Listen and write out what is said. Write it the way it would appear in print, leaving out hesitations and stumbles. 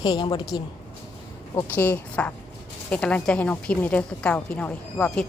ยังบ่ได้กิน โอเค ฝากเป็นกำลังใจให้น้องพิมพ์นี่เด้อคือเก่าพี่น้องเอ้ย ว่าผิด